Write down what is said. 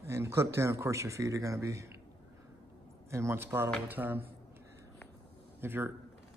And clipped in, of course, your feet are going to be in one spot all the time. If you're